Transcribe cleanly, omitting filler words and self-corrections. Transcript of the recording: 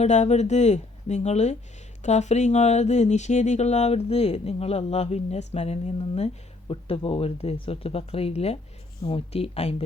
ആവരുത്, നിങ്ങൾ കാഫിരീങ്ങളാവരുത്, നിഷേധികളാവരുത്, നിങ്ങൾ അള്ളാഹുവിന്റെ സ്മരണയിൽ നിന്ന് വിട്ടുപോകരുത്. സൂറത്ത് ബഖറയിലെ 150.